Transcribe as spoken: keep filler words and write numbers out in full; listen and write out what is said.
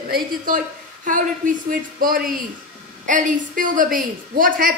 It's like, how did we switch bodies? Ellie, spill the beans. What happened?